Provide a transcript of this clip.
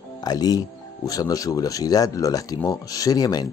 Ali, usando su velocidad, lo lastimó seriamente.